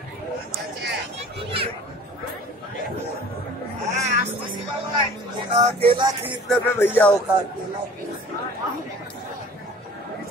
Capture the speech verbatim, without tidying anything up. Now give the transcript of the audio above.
ओका अकेला खींच देबे भैया, ओका अकेला।